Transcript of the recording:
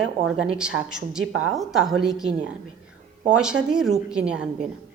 Organic শাকসবজি পাও তাহলেই কিনে আনবে, পয়সা দিয়ে রোগ কিনে আনবে না।